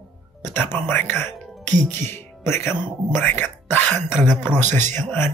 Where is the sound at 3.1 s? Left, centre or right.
Left.